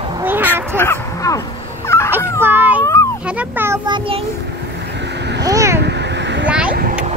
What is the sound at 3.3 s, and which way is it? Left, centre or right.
Speech, centre.